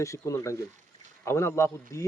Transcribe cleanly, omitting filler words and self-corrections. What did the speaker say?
ഉദ്ദേശിക്കുന്നുണ്ടെങ്കിൽ അവൻ അള്ളാഹു ദീൻ.